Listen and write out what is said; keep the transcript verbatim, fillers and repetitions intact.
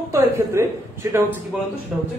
প্রত্যয়ের ক্ষেত্রে সেটা হচ্ছে কি বলেন তো, সেটা হচ্ছে।